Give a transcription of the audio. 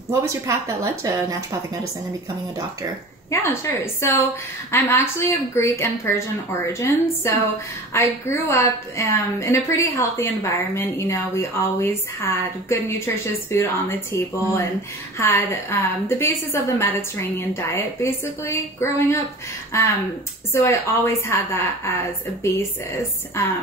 What was your path that led to naturopathic medicine and becoming a doctor? Yeah, sure. So I'm actually of Greek and Persian origin. So I grew up in a pretty healthy environment. You know, we always had good nutritious food on the table and had the basis of the Mediterranean diet basically growing up. So I always had that as a basis.